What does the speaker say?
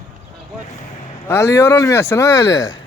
Ali yorulmayasın ha Ali.